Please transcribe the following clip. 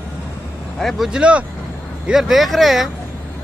अरे बुझलो, इधर देख रहे हैं।